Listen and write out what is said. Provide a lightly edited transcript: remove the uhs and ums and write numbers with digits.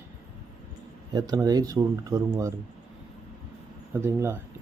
எத்தனை கயிறு சுருண்டுட்டு வரும் பாருங்க. பார்த்தீங்களா?